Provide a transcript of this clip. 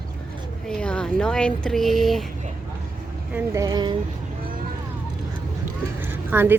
Ayan, no entry. And then, andito.